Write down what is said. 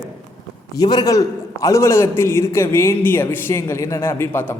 இவர்கள் அலுவலகத்தில் இருக்க வேண்டிய விஷயங்கள் என்னென்ன அப்படின்னு பார்த்தோம்.